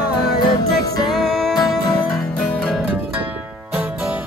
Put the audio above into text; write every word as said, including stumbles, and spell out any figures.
Heart of Texas.